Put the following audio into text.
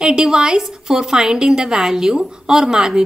A device for finding the value or magnitude.